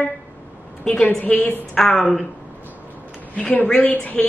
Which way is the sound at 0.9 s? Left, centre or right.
Centre.